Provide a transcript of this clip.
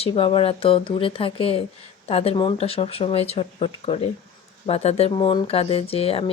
বাবারা তো দূরে থাকে, তাদের মনটা সবসময় ছটফট করে বা তাদের মন কাঁদে যে আমি।